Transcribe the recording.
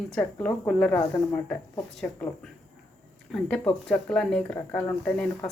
ఈ చెక్కలో గుల్ల రాదనమాట. పప్పు చెక్కలు అంటే పప్పు చెక్కలు అనేక రకాలు ఉంటాయి. నేను ఫస్ట్.